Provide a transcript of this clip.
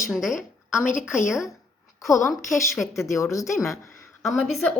Şimdi Amerika'yı Kolomb keşfetti diyoruz, değil mi? Ama bize